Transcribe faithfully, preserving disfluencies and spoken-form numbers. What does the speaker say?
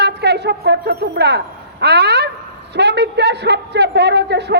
আজকে এইসব করছো তোমরা। আর শ্রমিকদের সবচেয়ে বড় যে।